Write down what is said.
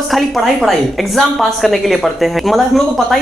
खाली पढ़ाई पढ़ाई, एग्जाम पास करने के लिए पढ़ते हैं। मतलब हम लोग को पता ही।